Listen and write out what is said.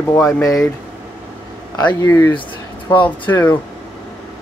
I made, I used 12-2.